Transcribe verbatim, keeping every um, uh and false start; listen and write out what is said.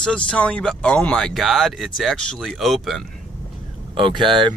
So I was telling you about, oh my God, it's actually open. Okay.